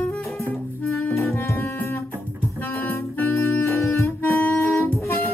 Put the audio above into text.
(no speech)